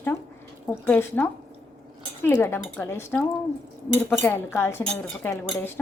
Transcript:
ఉప్పు వేసినాం, ఉల్లిగడ్డ ముక్కలు వేసినాం, మిరపకాయలు కాల్చిన మిరపకాయలు కూడా వేసినాం.